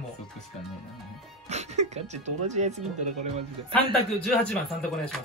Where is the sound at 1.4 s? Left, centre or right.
Right.